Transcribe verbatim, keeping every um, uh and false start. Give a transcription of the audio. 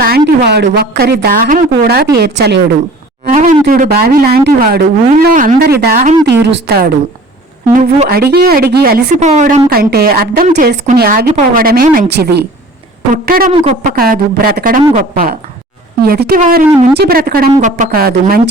లాంటివాడు ఒక్కరి దాహం కూడా తీర్చలేడు. గుణవంతుడు బావి లాంటివాడు ఊళ్ళో అందరి దాహం తీరుస్తాడు. నువ్వు అడిగి అడిగి అలసిపోవడం కంటే అర్థం చేసుకుని ఆగిపోవడమే మంచిది. పుట్టడం గొప్ప కాదు, బ్రతకడం గొప్ప. ఎదుటివారిని మించి బ్రతకడం గొప్ప కాదు, మంచి.